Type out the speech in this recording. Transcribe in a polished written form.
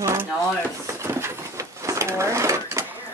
No, there's four.